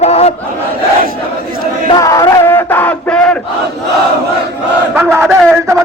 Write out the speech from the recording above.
নারে তাকবীর, বাংলাদেশ।